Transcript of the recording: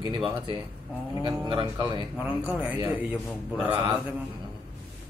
Gini banget sih. Oh. Ini kan ngerengkel nih. Ngerengkel ya itu, iya, berasa Berat. Banget emang.